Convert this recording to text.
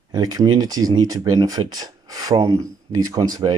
And the communities need to benefit from these conservation.